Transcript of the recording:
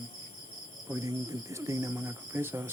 Pwedeng testing ng mga compressor.